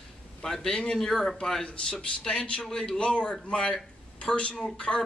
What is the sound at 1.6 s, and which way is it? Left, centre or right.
A man's voice, left.